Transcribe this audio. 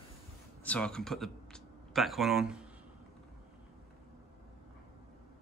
So I can put the back one on.